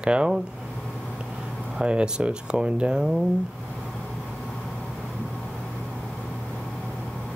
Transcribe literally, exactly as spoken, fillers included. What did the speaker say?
Out. I S O is going down.